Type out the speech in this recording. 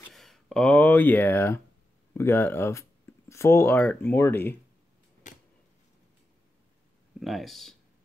Oh yeah, we got a full art Morty. Nice.